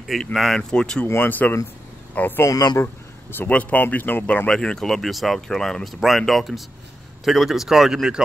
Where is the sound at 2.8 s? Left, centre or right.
Left.